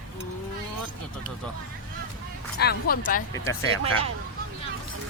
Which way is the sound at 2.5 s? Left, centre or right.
Left.